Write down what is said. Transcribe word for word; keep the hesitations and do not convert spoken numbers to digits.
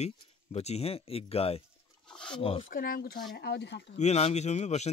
बची है एक गाय, और उसका नाम कुछ और है, आओ दिखाता हूँ। ये नाम किस में बसंत।